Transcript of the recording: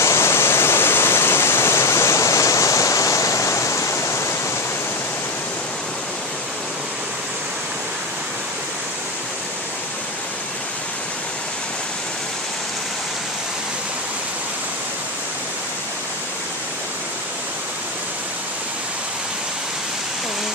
(no speech)